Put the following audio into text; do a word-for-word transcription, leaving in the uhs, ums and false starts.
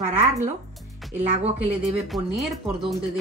Prepararlo, el agua que le debe poner, por donde debe.